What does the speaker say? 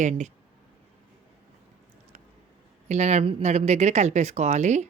ఇలా నడుము దగ్గర కలిపేసుకోవాలి.